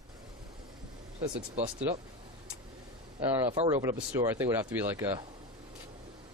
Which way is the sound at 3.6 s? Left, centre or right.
Centre.